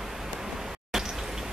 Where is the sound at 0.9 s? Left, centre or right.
Centre.